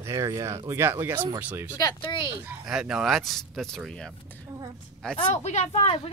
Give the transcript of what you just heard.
There, yeah. We got some more sleeves. We got 3. No, that's 3, yeah. That's Oh, we got 5. We